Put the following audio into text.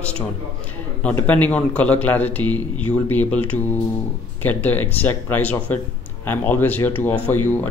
Stone. Now depending on color clarity, you will be able to get the exact price of it. I'm always here to offer you a